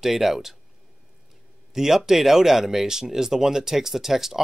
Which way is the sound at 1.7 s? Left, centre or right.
Centre.